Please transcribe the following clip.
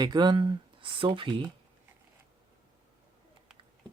은 소피.